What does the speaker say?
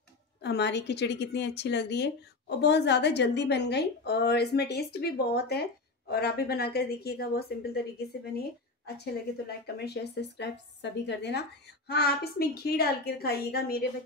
हमारी खिचड़ी कितनी अच्छी लग रही है और बहुत ज़्यादा जल्दी बन गई और इसमें टेस्ट भी बहुत है। और आप भी बनाकर देखिएगा, बहुत सिंपल तरीके से बनी है। अच्छे लगे तो like comment share subscribe सभी कर देना। हाँ, आप इसमें घी डाल कर खाइएगा। मेरे बच्चे।